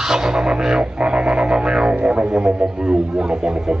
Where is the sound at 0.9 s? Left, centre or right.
Right.